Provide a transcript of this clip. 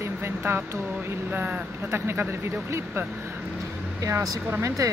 Inventato la tecnica del videoclip e ha sicuramente